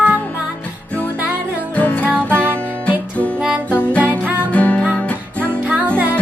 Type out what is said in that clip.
างบ้าน รู้แต่เรื่องลูกชาวบ้านติดทุกงานต้องได้ทำทำทำเท้าแต่